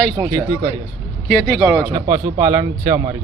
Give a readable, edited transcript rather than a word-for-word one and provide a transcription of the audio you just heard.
શું છે? ખેતી કરીએ છીએ. ખેતી કરો છો? અને પશુપાલન છે અમારી.